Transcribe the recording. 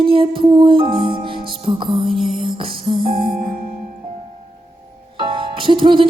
Płynie spokojnie jak sen. Czy trudniej?